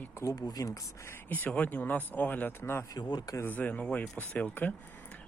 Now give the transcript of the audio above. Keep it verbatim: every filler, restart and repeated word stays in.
Клубу Вінкс. І сьогодні у нас огляд на фігурки з нової посилки.